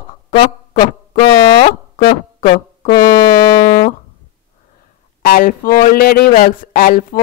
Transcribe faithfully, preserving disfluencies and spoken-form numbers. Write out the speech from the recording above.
K K K K K K. L for ladybugs, L for.